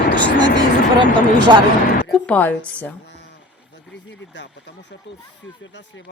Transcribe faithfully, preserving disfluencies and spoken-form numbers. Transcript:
То що, знаєте, її заберемо там і жаримо. Купаються. Загрязнили, да, потому что тут всю сюда сливают.